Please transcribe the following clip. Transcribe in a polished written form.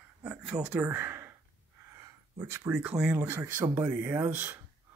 That filter looks pretty clean. Looks like somebody has